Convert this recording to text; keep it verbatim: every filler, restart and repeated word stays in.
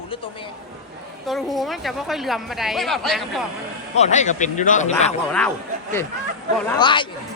หรือตัวแม่ ตัวหูมันจะไม่ค่อยเหลื่อมมาใดหนังของมัน บ่ให้ก็เป็นอยู่เนาะ เล่าเล่าเล่า เล่า ไป